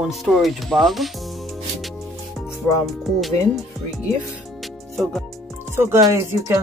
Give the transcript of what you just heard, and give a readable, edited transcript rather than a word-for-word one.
Storage bag from Coovin, free gift. So guys, you can